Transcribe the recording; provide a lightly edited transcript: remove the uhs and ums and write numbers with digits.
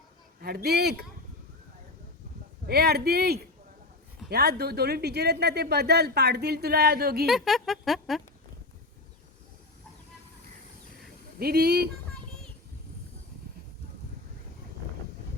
हार्दिक, ए हार्दिक, या दोन्ही टीचर आहेत ना, ते बदल पाडतील तुला या दोघी. दीदी.